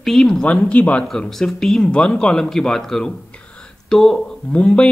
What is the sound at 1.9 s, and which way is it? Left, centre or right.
Speech, centre.